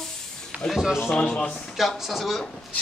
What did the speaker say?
はい、お願いします。じゃあ早速。